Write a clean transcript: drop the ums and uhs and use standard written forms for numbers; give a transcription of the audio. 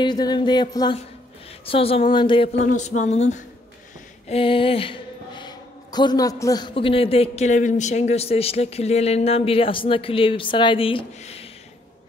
Döneminde yapılan, son zamanlarında yapılan Osmanlı'nın korunaklı, bugüne dek gelebilmiş en gösterişli külliyelerinden biri. Aslında külliye bir saray değil.